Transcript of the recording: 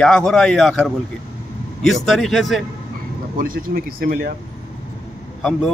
क्या हो रहा है ये आखिर बोल के इस तरीके से। पुलिस स्टेशन में किससे मिले आप? हम लोग।